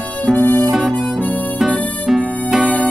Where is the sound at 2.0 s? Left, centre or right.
Centre.